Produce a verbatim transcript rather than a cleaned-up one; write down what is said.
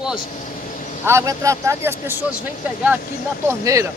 A água é tratada e as pessoas vêm pegar aqui na torneira.